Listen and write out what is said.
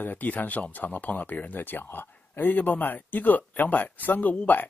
在地摊上，我们常常碰到别人在讲啊，哎，要不要买一个200，三个500？